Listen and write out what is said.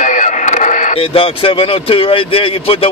Hey, Doc 702 right there. You put the